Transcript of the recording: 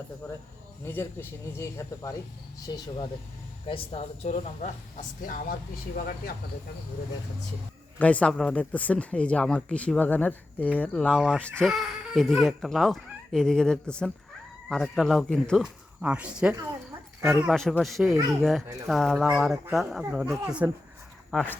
যাতে করে নিজের কৃষি নিজেই খেতে পারি সেই সুবাদে। গাইস, তাহলে চলুন আমরা আজকে আমার কৃষি বাগানটি আপনাদেরকে আমি ঘুরে দেখাচ্ছি। গাইস, আপনারা দেখতেছেন এই যে আমার কৃষি বাগানের লাউ আসছে, এদিকে একটা লাউ, এদিকে দেখতেছেন আরেকটা লাউ কিন্তু আসছে। তারই পাশাপাশি এদিকে লাউ আরেকটা আপনারা দেখতেছেন আসছে।